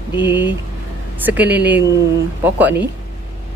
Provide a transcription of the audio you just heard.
Di sekeliling pokok ni.